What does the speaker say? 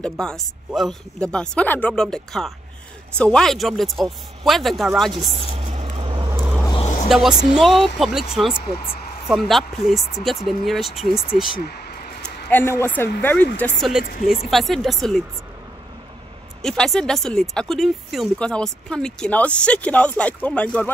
The bus, well, the bus. When I dropped off the car, so why I dropped it off, where the garage is, there was no public transport from that place to get to the nearest train station. And it was a very desolate place. If I say desolate, I couldn't film because I was panicking. I was shaking. I was like, oh my God,